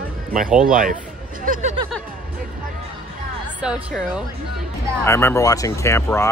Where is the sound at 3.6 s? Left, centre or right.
Centre.